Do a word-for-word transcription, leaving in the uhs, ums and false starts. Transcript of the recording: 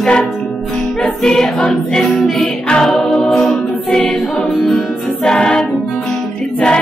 Statt dass wir uns in die Augen sehen, um zu sagen, die Zeit.